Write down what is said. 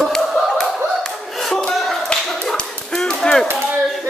Dude.